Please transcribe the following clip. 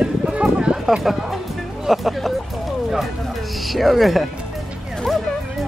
Jongen.